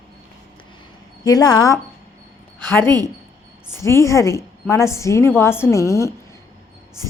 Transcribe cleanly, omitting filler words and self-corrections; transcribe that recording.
ఇలా హరి శ్రీహరి మన శ్రీనివాసుని.